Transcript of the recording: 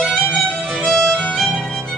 (no speech)